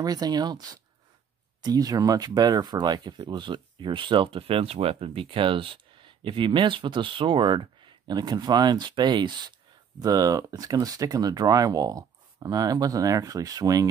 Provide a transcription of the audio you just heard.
Everything else, these are much better for like if it was your self-defense weapon, because if you miss with a sword in a confined space, it's going to stick in the drywall. And I wasn't actually swinging.